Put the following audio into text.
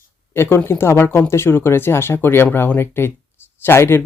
এখন কিন্তু আবার কমতে শুরু করেছে। আশা করি আমরা অনেকটাই চাইরের।